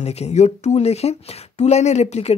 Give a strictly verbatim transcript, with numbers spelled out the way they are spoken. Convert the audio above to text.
लेखेँ, यो to लेखेँ, टूलाई नै replicate.